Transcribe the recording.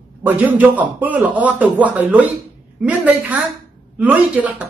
បើយើងយកអំពើល្អទៅវាស់ដោយលុយ មានន័យថាលុយជាលទ្ធ